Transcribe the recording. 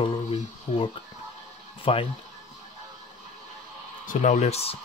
Will work fine. So now let's